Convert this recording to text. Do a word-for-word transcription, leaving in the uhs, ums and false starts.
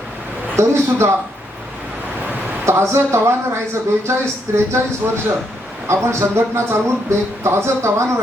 तरीसुद्धा ताजं तवानं राहायचं. बेचाळीस त्रेचाळीस वर्ष आपण संघटना चालवून बे ताजं तवानं.